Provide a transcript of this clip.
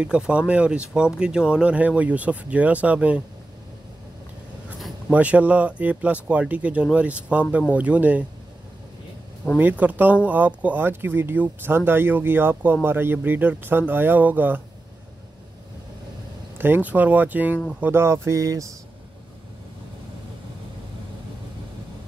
का फार्म है और इस फार्म के जो ऑनर हैं वो यूसुफ जया साहब हैं। माशाल्लाह A+ quality के जानवर इस फार्म पे मौजूद हैं। उम्मीद करता हूँ आपको आज की वीडियो पसंद आई होगी, आपको हमारा ये ब्रीडर पसंद आया होगा। Thanks for watching. खुदा हाफिज़।